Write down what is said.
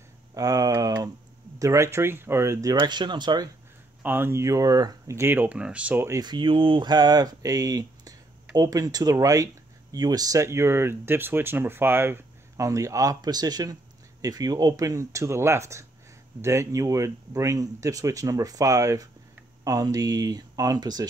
directory or direction, I'm sorry, on your gate opener. So if you have a open to the right, you would set your dip switch number 5 on the off position. If you open to the left, then you would bring dip switch number 5 on the on position.